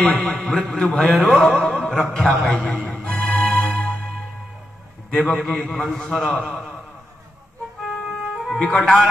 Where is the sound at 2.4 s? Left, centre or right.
Centre.